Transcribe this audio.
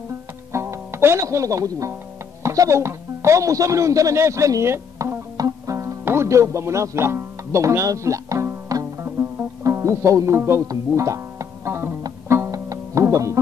O ye ne kɔnɔ gan kojugu, sabu o muso minnu tɛmɛnen filɛ nin ye, u denw bamunan fila, bamunan fila, u faw n'u baw tun b'u ta k'u bamu.